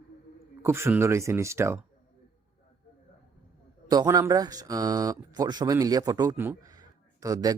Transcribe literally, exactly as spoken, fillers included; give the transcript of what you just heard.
খুব সুন্দর হয়েছে নিচটাও। তখন আমরা সবাই মিলিয়ে ফটো উঠমু। তো দেখ।